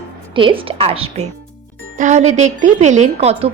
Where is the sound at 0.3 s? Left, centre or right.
Centre.